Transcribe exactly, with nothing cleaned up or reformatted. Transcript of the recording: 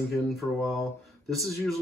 In for a while. This is usually